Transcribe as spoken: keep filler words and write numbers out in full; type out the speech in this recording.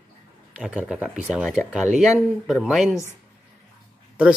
Agar kakak bisa ngajak kalian bermain terus.